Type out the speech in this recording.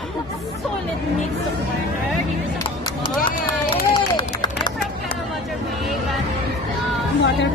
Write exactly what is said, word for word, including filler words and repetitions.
Solid mix supporter dito sa Hong Kong. Yay! I'm from Canada Water Bay, but uh, Water.